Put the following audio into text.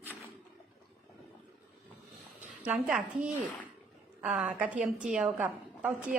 หลังจากที่ กระเทียมเจียวกับเต้าเจี้ยว